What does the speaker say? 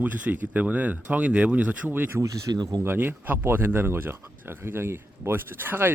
주무실 수 있기 때문에 성인 네 분이서 충분히 주무실 수 있는 공간이 확보가 된다는 거죠. 자, 굉장히 멋있죠. 차가.